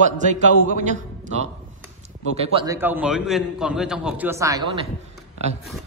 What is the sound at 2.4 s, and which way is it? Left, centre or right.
A man's voice, centre.